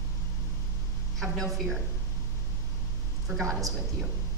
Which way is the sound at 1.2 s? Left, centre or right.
Centre.